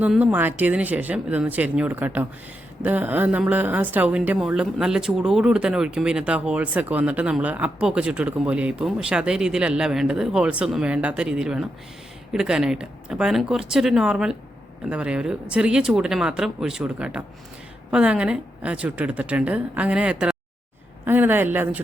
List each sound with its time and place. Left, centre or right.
0.0 s a woman's voice: centre